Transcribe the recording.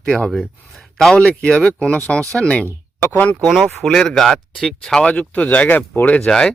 হবে, তাহলে কী হবে, কোনো সমস্যা নেই। যখন কোনো ফুলের গাছ ঠিক ছাওয়াযুক্ত জায়গায় পড়ে যায়।